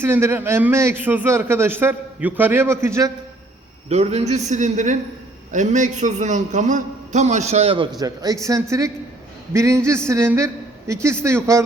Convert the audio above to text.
Silindirin emme egzozu arkadaşlar yukarıya bakacak. Dördüncü silindirin emme egzozunun kamı tam aşağıya bakacak. Eksentrik birinci silindir, ikisi de yukarıda.